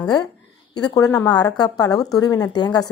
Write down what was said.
இது கூட நம்ம அரை கப் அளவு துருவின தேங்காய்.